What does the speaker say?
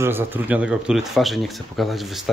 Zatrudnionego, który twarzy nie chce pokazać.